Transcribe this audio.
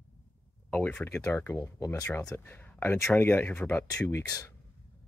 I'll wait for it to get dark and we'll mess around with it. I've been trying to get out here for about 2 weeks.